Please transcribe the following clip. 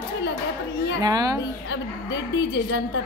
अच्छी लगे पर ये हाँ। अब डेडी जे जनता।